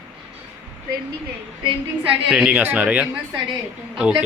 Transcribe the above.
Trending आहे. Trending sari. Trending असणार आहे का? फेमस साडी आहे.